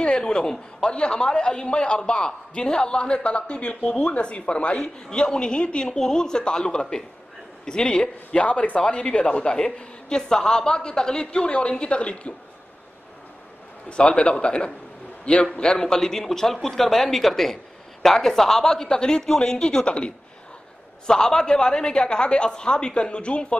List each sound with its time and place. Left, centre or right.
0.0 s a man's voice: left
5.9 s a man's voice: centre
13.8 s a man's voice: left
19.6 s a man's voice: left
21.1 s a man's voice: centre